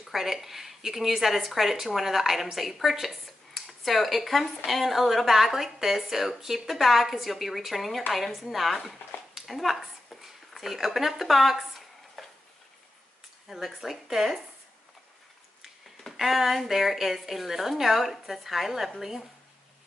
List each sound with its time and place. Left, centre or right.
0.1 s speech: centre
10.2 s a sound: centre
13.5 s speech: centre
16.0 s speech: centre